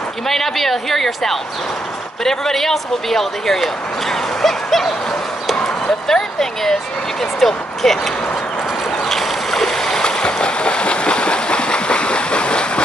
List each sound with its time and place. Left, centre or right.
0.3 s a woman's voice: centre
6.0 s a sound: centre
7.3 s speech: centre
9.1 s stream: centre; by 12.8 s left